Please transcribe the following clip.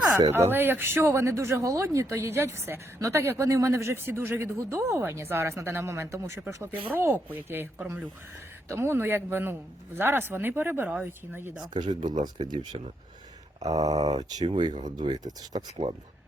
Все, да? Але якщо вони дуже голодні, то їдять все. Ну так як вони в мене вже всі дуже відгодовані зараз на даний момент, тому що пройшло півроку, як я їх кормлю. Тому, ну якби, ну, зараз вони перебирають іноді, да. Скажіть, будь ласка, дівчина, а чим ви їх годуєте? Це ж так складно.